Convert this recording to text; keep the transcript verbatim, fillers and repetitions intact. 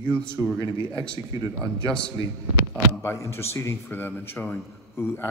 Youths who were going to be executed unjustly um, by interceding for them and showing who